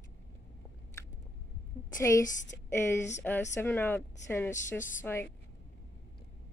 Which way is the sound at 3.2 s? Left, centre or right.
Centre.